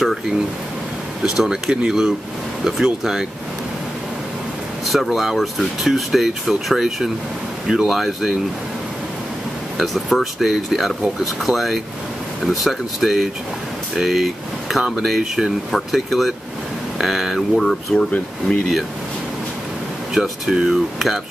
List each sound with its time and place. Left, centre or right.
1.2 s speech: centre
4.8 s speech: centre
10.1 s speech: centre
17.9 s speech: left
20.2 s speech: centre